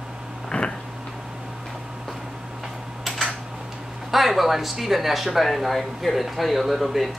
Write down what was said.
Hi, well, I'm Stephen Neshyba, and I'm here to tell you a little bit